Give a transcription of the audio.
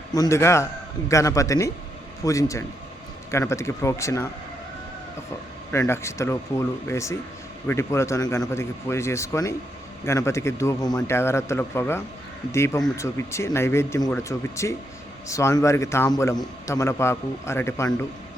ముందుగా గణపతిని పూజించండి. గణపతికి ప్రోక్షణ, రెండు అక్షతలు పూలు వేసి విడి పూలతో గణపతికి పూజ చేసుకొని, గణపతికి ధూపం అంటే అగరత్తుల పొగ, దీపము చూపించి, నైవేద్యం కూడా చూపించి, స్వామివారికి తాంబూలము, తమలపాకు, అరటిపండు.